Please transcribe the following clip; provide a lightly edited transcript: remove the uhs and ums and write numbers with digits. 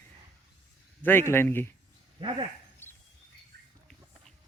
जा, एक लाईन घे.